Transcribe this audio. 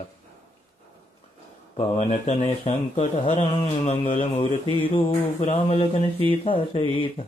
पवन तनय संकट हरण मंगल मूर्ति रूप, राम लखन सीता सहित।